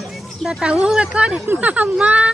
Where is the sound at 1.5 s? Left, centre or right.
Right.